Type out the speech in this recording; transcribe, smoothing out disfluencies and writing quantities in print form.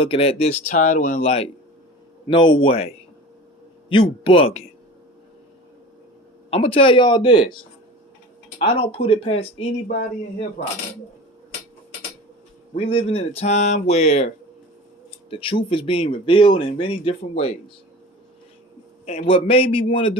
Looking at this title and like, no way. You bugging. I'm gonna tell y'all this. I don't put it past anybody in hip hop no more. We living in a time where the truth is being revealed in many different ways. And what made me want to do